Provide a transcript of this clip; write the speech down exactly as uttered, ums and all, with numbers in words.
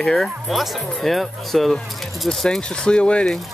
Here. Awesome. Yep, so just anxiously awaiting.